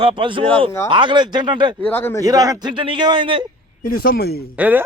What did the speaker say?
పశువు ఆకలి తింటంటే ఈ రకం తింటే నీకేమైంది? ఇది సొమ్ము. ఏదే?